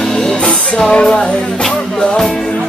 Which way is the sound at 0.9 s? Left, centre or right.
Left.